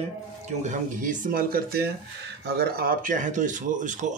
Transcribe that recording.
क्योंकि हम घी इस्तेमाल करते हैं। अगर आप चाहें तो इसको।